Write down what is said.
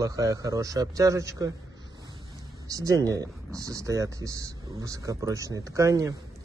Плохая, хорошая обтяжечка. Сиденья состоят из высокопрочной ткани.